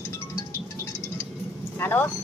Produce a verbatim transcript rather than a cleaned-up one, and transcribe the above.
Alo.